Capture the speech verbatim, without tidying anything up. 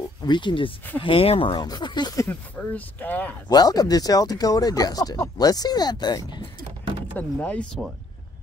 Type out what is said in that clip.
We can just hammer them. Freaking first cast. Welcome to South Dakota, Justin. Let's see that thing. It's a nice one.